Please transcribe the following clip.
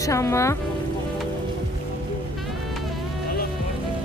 Şamı.